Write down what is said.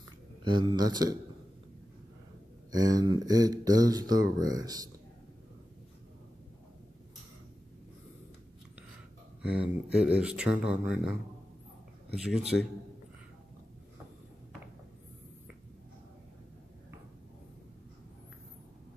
And that's it. And it does the rest. And it is turned on right now, as you can see.